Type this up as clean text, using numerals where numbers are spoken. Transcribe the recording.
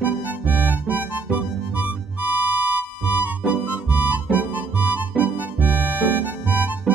(no speech)